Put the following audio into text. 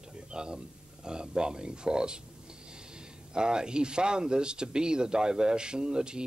bombing force. He found this to be the diversion that he